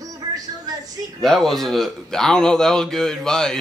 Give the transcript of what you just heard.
That wasn't a, I don't know, that was good advice.